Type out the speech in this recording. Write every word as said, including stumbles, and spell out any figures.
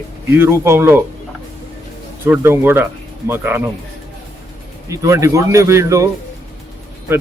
ఈ రూపంలో చూడడం కూడా మాకు ఆనందం. ఇటువంటి గుడిని వీళ్ళు.